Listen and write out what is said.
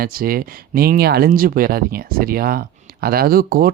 நினச்சி நீங்கள் அழிஞ்சு போயிடாதீங்க, சரியா? அதாவது கோர்ட்.